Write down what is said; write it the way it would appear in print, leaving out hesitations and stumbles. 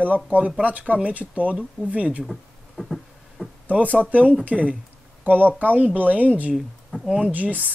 Ela cobre praticamente todo o vídeo. Então eu só tenho o quê? Colocar um blend onde